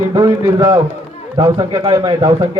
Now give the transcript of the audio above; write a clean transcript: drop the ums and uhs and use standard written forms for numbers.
चेंडू निर्धाव. धावसंख्या काय आहे? धावसंख्या.